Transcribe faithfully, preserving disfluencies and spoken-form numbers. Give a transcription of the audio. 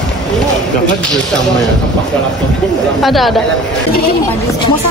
Dapat bersama ya. Ada, ada.